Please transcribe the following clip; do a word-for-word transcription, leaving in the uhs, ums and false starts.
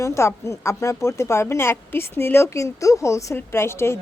পর্যন্ত আপনারা পড়তে পারবেন। এক পিস নিলেও কিন্তু হোলসেল প্রাইসটাই।